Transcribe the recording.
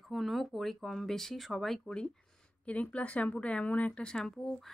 এখনও করি, কম বেশি সবাই করি। ক্লিনিক প্লাস শ্যাম্পুটা এমন একটা শ্যাম্পু।